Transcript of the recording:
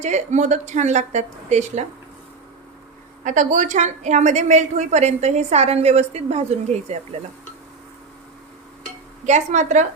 मोदक छान लागतात टेस्टला. आता गूळ छान ह्यामध्ये मेल्ट होईपर्यंत हे सारण व्यवस्थित भाजून घ्यायचं आहे आपल्याला. गॅस मात्र